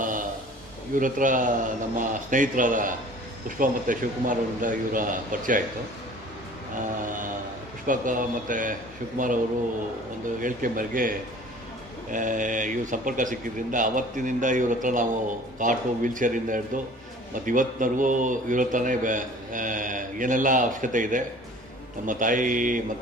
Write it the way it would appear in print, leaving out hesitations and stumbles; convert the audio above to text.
ಇವ್ರ ಹತ್ರ ನಮ್ಮ ಸ್ನೇಹಿತರಾದ ಪುಷ್ಪ ಮತ್ತು ಶಿವಕುಮಾರ್ ಅವರಿಂದ ಇವರ ಪರಿಚಯ ಆಯಿತು. ಪುಷ್ಪಕ್ಕ ಮತ್ತು ಶಿವಕುಮಾರ್ ಅವರು ಒಂದು ಹೇಳಿಕೆ ಮೇರೆಗೆ ಇವ್ರ ಸಂಪರ್ಕ ಸಿಕ್ಕಿದ್ರಿಂದ ಅವತ್ತಿನಿಂದ ಇವ್ರ ಹತ್ರ ನಾವು ಕಾಟು, ವೀಲ್ಚೇರಿಂದ ಹಿಡಿದು ಮತ್ತು ಇವತ್ತಿನವರೆಗೂ ಇವ್ರ ಹತ್ರನೇ ಏನೆಲ್ಲ ಅವಶ್ಯಕತೆ ಇದೆ ನಮ್ಮ ತಾಯಿ ಮತ್ತು.